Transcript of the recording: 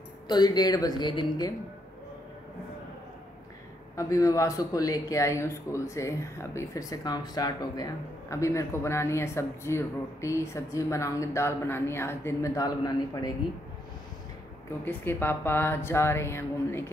तो जी 1:30 बज गए दिन के। अभी मैं वासु को लेके आई हूँ स्कूल से। अभी फिर से काम स्टार्ट हो गया। अभी मेरे को बनानी है सब्जी रोटी। सब्जी बनाऊंगी, दाल बनानी है। आज दिन में दाल बनानी पड़ेगी क्योंकि इसके पापा जा रहे हैं घूमने के।